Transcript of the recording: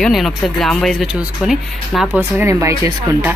నేను ఒకసారి గ్రామ్ వైజ్గా చూసుకొని నా పర్సనల్గా నేను బై చేసుకుంటా.